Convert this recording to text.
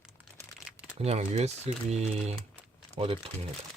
그냥 USB 어댑터입니다.